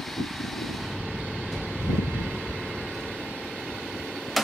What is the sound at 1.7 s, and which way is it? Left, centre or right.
Vehicle, right.